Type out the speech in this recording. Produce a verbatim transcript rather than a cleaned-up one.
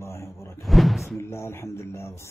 الله وبركاته. بسم الله، الحمد لله.